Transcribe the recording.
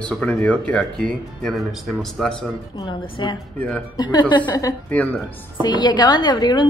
Sorprendido que aquí tienen este mostaza. Donde sea. Yeah, muchas tiendas. Sí, y acaban de abrir un